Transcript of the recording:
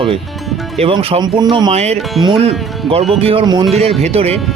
হবে এবং সম্পূর্ণ মায়ের মূল গর্ভগৃহর মন্দিরের ভেতরে।